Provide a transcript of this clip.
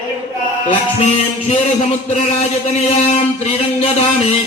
లక్ష్మీం క్షీరసముద్రరాజతనయాం శ్రీరంగధామే.